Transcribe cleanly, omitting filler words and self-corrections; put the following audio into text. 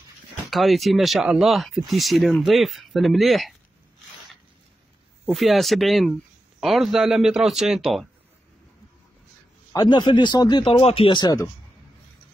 Qualité ما شاء الله، في ال tissu نظيف في المليح، وفيها 70 عرض على متر و90 طول. عندنا في les cendriers trois pièces هادو.